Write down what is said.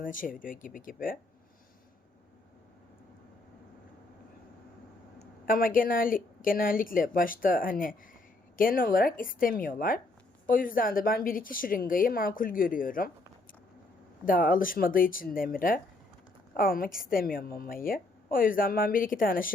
Çeviriyor gibi gibi. Ama genellikle başta hani genel olarak istemiyorlar. O yüzden de ben bir iki şırıngayı makul görüyorum. Daha alışmadığı için Demir'e almak istemiyor mamayı. O yüzden ben bir iki tane